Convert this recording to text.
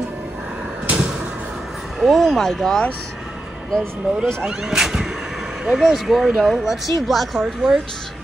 Oh my gosh. There's notice, I think. There goes Gordo. Let's see if Blackheart works.